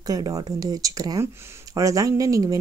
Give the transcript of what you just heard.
Colour dot வந்து வச்சுக்கிறேன். அவ்வளோதான். இன்னும் நீங்கள்.